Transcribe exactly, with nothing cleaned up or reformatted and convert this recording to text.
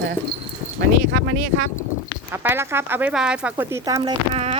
มานี่ครับมานี่ครับ เอาไปแล้วครับ เอาบ๊ายบาย ฝากกดติดตามเลยครับ